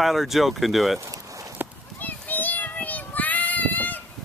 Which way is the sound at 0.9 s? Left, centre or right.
Right.